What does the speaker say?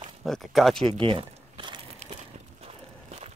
Look, I got you again.